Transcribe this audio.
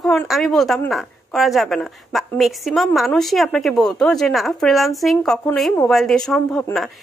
আমি বলতাম না, করা যাবে না, বা ম্যাক্সিমাম মানুষই আপনাকে বলতো যে না, ফ্রিল্যান্সিং কখনোই মোবাইল দিয়ে সম্ভব না।